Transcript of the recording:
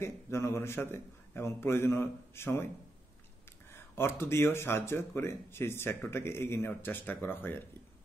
জনগণের সাথে এবং প্রয়োজনীয় সময় অর্থ দিয়েও সাহায্য করে সেই সেক্টরটাকে এগিয়ে নেওয়ার চেষ্টা করা হয় আর কি।